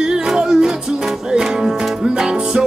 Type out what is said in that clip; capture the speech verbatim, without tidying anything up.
A little pain, not so.